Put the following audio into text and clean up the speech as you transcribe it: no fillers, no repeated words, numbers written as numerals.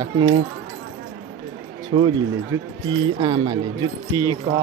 राख्नु, छोरीले जुत्ती, आमाले जुत्ती।